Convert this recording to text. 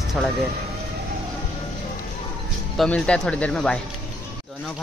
थोड़ा देर, तो मिलता है थोड़ी देर में, बाय। दोनों।